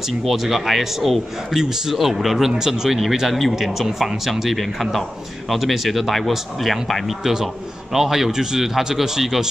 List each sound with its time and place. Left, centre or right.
0.0 s a man's voice: centre
2.5 s speech: centre
2.9 s a man's voice: centre
7.9 s speech: centre